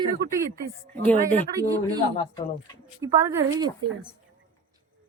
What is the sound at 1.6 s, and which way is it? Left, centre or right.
A woman's voice, centre.